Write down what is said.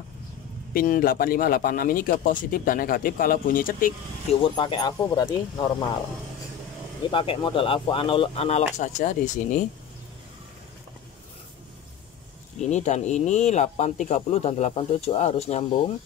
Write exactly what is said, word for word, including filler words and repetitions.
Pin delapan lima delapan enam ini ke positif dan negatif. Kalau bunyi cetik diukur pakai A V O berarti normal. Ini pakai model A V O analog, analog saja di sini. Ini dan ini delapan tiga puluh dan delapan tujuh A harus nyambung.